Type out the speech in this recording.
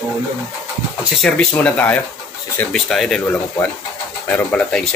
Magsiservice muna tayo. Siservice tayo dahil walang upuan. Mayroon pala tayong